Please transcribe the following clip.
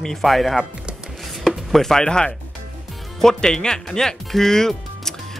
มีไฟนะครับ เปิดไฟได้ โคตรเจ๋งอ่ะ อันเนี้ยคือ